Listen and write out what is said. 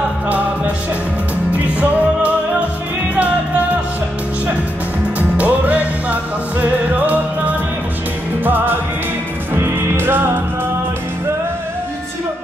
試し木曽の吉高俺に任せろ、何も心配いらないぜ。